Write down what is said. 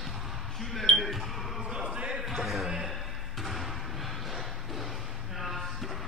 Shoot that bitch. Damn.